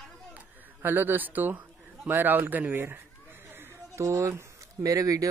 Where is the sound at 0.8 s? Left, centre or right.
Right.